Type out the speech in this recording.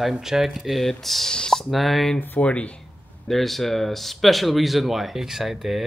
Time check, it's 9:40. There's a special reason why. Excited.